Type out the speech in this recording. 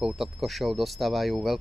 Trtkošov dostávajú veľkú.